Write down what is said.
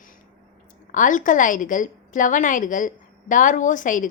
ஆல்கலாய்டுகள், பிளவனாய்டுகள், டார்வோசைடுகள்.